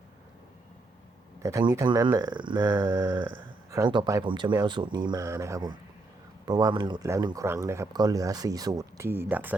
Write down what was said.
แต่ทั้งนี้ทั้งนั้นนะครั้งต่อไปผมจะไม่เอาสูตรนี้มานะครับผม เพราะว่ามันหลุดแล้วหนึ่งครั้งนะครับ ก็เหลือ 4 สูตรที่ดับส